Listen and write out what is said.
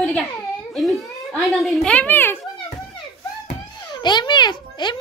Böyle gel. Emir. Aynı anda Emir. Emir. Emir. Emir.